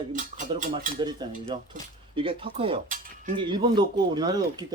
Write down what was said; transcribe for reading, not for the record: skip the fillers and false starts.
가드럽고 말씀드렸잖아요. 그죠? 이게 특허예요. 이게 일본도 없고 우리나라도 없기.